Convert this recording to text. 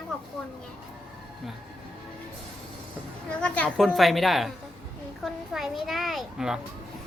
กับคนไง นะ แล้วก็จะ เอาพ่นไฟไม่ได้เหรอ พ่นไฟไม่ได้ เหรอ?